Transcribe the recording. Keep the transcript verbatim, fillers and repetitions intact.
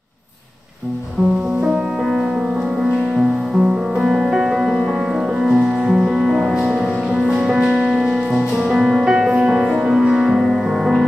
(no speech)